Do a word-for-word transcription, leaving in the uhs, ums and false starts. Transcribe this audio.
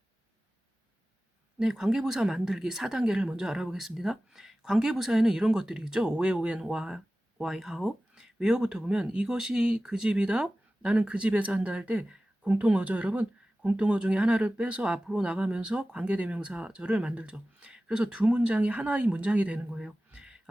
네, 관계부사 만들기 사 단계를 먼저 알아보겠습니다. 관계부사에는 이런 것들이 있죠. where, when, why, why, how. where부터 보면 이것이 그 집이다. 나는 그 집에서 한다 할 때 공통어죠, 여러분. 공통어 중에 하나를 빼서 앞으로 나가면서 관계대명사절을 만들죠. 그래서 두 문장이 하나의 문장이 되는 거예요.